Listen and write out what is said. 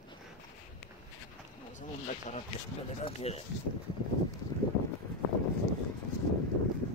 موسم ہم خراب۔